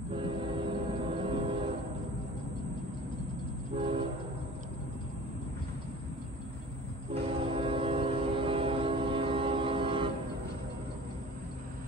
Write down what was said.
(no speech)